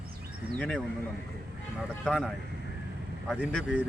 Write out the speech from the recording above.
ഇങ്ങനെ ഒന്ന് നമുക്ക് നടത്താനായത്. അതിന്റെ പേരിൽ.